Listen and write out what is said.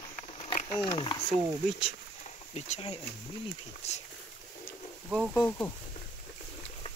Oh, so big. The giant millipede. Go, go, go.